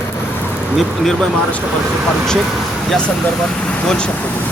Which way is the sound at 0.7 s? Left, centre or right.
Centre.